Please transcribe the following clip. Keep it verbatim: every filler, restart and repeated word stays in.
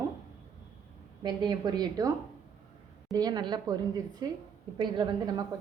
வெந்தயம் பொரியட்டும். வெந்தயம் நல்லா பொரிஞ்சிருச்சு. இப்போ இதில் வந்து நம்ம கொஞ்சம்.